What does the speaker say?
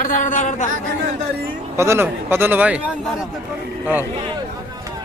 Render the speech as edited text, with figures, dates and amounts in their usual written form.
কত হলো, কত হলো ভাই? ও।